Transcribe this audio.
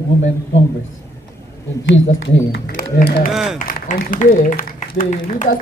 Women Congress. In Jesus' name. Amen. And today, the Rivers